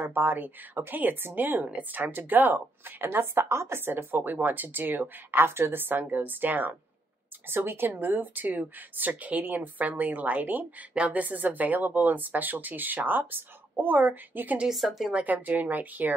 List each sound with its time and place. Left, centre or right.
0.0 s a woman's voice: right
14.7 s speech: centre
15.1 s speech: right